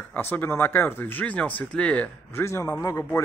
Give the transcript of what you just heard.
Особенно на камеру. То есть в жизни он светлее, в жизни он намного более.